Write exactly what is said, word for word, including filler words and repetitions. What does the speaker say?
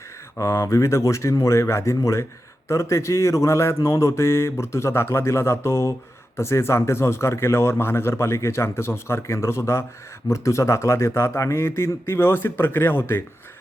विविध गोष्टींमुळे, व्याधींमुळे, तर त्याची रुग्णालयात नोंद होते, मृत्यूचा दाखला दिला जातो. तसेच अंत्यसंस्कार केल्यावर महानगरपालिकेचे अंत्यसंस्कार केंद्रसुद्धा मृत्यूचा दाखला देतात आणि ती ती व्यवस्थित प्रक्रिया होते.